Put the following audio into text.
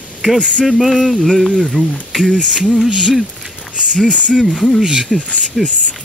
Kad se male ruke slože, sve se može, sve se.